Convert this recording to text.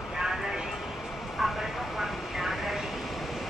Nádraží a Brno hlavní nádraží.